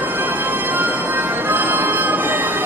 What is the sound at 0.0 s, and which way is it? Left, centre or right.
Music, right.